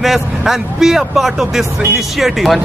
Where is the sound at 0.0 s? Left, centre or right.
Centre.